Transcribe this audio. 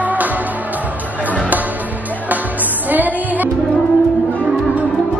Said he.